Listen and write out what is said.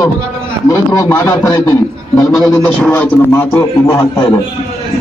ನಿರಂತರವಾಗಿ ಮಾತಾಡ್ತಾನೆ ಇದ್ದೀನಿ. ನೆಲಮಂಗಲದಿಂದ ಶುರುವಾಯಿತು ನಮ್ಮ ಮಾತು, ಇನ್ನೂ ಆಗ್ತಾ ಇದೆ.